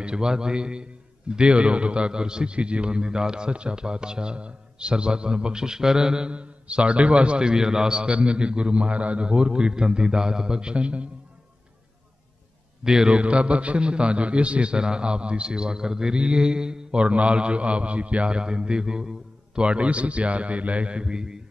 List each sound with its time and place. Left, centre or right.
0.0 s a man's voice: right
12.8 s a man's voice: centre
13.1 s a man's voice: right